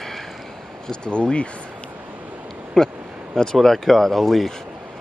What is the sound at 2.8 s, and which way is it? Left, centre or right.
Speech, centre.